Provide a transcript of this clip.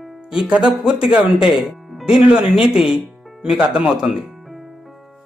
ఈ కథ పూర్తిగా వింటే దీనిలోని నీతి మీకు అర్థమవుతుంది.